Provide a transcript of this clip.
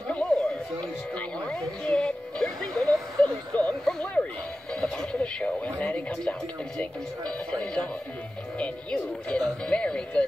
Galore. I like it. There's even a silly song from Larry. The part of the show where Larry comes out and sings a silly song. And you did a very good